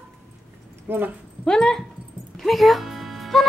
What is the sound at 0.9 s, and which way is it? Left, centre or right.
Speech, right.